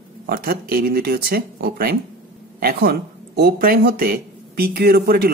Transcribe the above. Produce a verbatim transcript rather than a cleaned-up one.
অর্থাৎ এই বিন্দুটি হচ্ছে ও প্রাইম। এখন ও প্রাইম হতে পি কিউ এর উপর একটি